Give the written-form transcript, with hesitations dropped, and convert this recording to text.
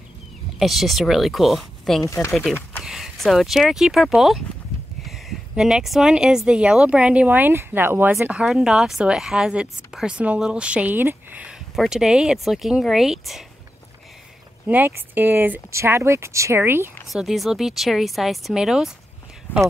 It's just a really cool thing that they do. So Cherokee Purple. The next one is the Yellow Brandywine that wasn't hardened off, so it has its personal little shade for today. It's looking great. Next is Chadwick Cherry. So these will be cherry-sized tomatoes. Oh,